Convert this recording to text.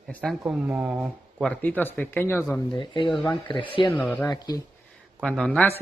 Están como cuartitos pequeños donde ellos van creciendo, ¿verdad? Aquí cuando